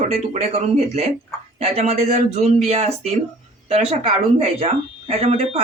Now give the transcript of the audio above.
छोटे तुकडे करून घेतले. याच्यामध्ये जर जून बिया असतील तर अशा काढून घ्यायच्या. याच्यामध्ये.